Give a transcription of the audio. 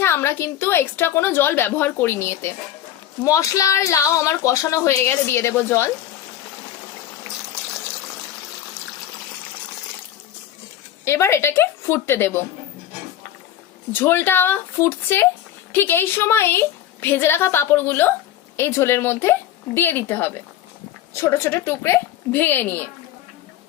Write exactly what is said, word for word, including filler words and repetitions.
আমরা কিন্তু এক্সট্রা কোনো জল ব্যবহার করিনি এতে। মশলা আর লাউ আমার কষানো হয়ে গেলে দিয়ে দেবো জল। এবার এটাকে ফুটতে দেব। ঝোলটা ফুটছে, ঠিক এই সময়ই ভেজে রাখা পাঁপড়গুলো এই ঝোলের মধ্যে দিয়ে দিতে হবে, ছোট ছোট টুকরে ভেঙে নিয়ে।